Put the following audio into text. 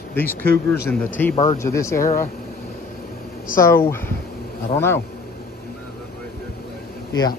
These Cougars and the T-Birds of this era. So, I don't know. Yeah.